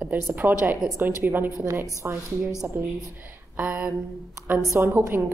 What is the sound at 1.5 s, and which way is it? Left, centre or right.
Speech, right.